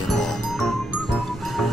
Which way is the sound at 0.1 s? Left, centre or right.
Centre.